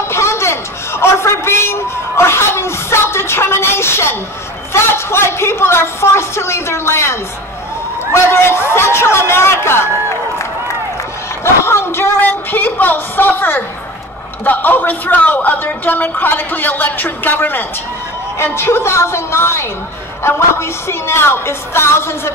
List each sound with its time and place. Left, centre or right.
0.1 s a sound: left
4.7 s a man's voice: left
11.4 s a man's voice: left